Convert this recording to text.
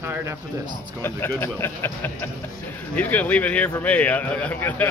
Tired after this. It's going to Goodwill. He's going to leave it here for me.